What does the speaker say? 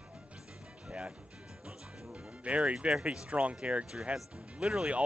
Yeah. Very, very strong character. Has literally all.